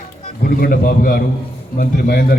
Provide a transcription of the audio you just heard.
గునుగొండ బాబు గారు, మంత్రి మహేందర్.